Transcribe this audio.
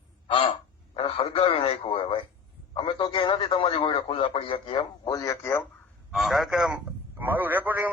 હા. એને હળગાવી નાખ્યું હોય ભાઈ. અમે તો કે નથી તમારી ગોળે ખુલ્લા પડી શકીએ એમ, બોલી શકીએ એમ, કારણ કે મારું રેકોર્ડિંગ.